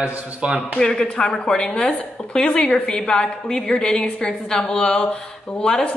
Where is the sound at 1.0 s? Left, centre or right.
Left.